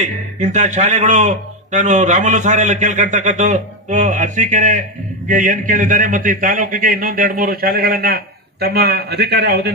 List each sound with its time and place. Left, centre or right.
0.0 s a man's voice: right